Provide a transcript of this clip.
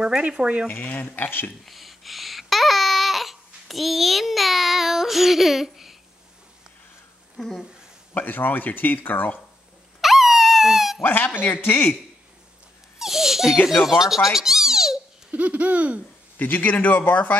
We're ready for you. And action. Do you know? What is wrong with your teeth, girl? What happened to your teeth? Did you get into a bar fight? Did you get into a bar fight?